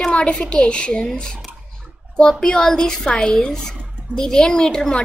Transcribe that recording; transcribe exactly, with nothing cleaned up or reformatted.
Modifications, copy all these files, the Rainmeter.